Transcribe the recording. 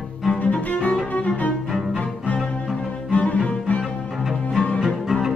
(no speech)